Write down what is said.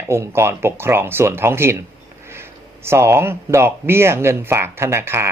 องค์กรปกครองส่วนท้องถิ่น 2. ดอกเบี้ยเงินฝากธนาคาร